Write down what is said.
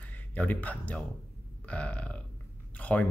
有啲朋友開。